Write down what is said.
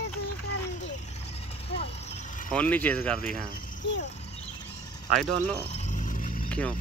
ہن نہیں چیز کردی، ہاں۔ کیوں؟ I don't know کیوں۔